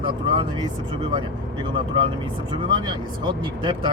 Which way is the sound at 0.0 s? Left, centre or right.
Right.